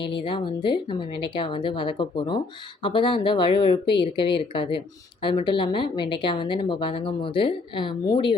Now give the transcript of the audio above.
தான் வந்து நம்ம வெண்டைக்காய் வந்து வதக்க போகிறோம். அப்போ தான் அந்த வழுவழுப்பு இருக்கவே இருக்காது. அது மட்டும் இல்லாமல் வெண்டைக்காய் வந்து நம்ம வதங்கும் போது மூடி.